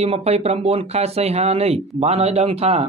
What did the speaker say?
29 ខែសីហានេះ បានឲ្យដឹងថា។